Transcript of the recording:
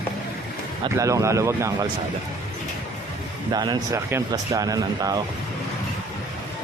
At lalong lalawag na ang kalsada. Daanan sa sasakyan plus daanan ng tao.